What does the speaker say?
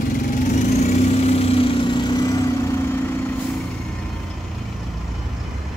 (no speech)